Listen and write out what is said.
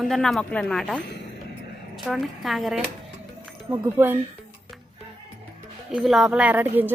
ముందున్న మొక్కలు అనమాట. చూడండి కాకరకాయ ముగ్గుపోయింది. ఇవి లోపల ఎర్రటి గింజలు.